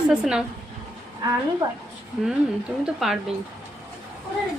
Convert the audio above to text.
আস্তে আস্তে নাও। আমি পারবো। তুমি তো পারবেই।